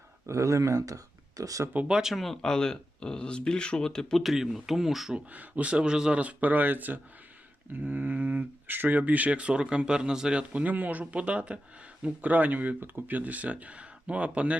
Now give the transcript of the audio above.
елементах. Це все побачимо, але збільшувати потрібно, тому що усе вже зараз впирається, що я більше як 40 ампер на зарядку не можу подати, ну, в крайньому випадку 50. Ну, а панель.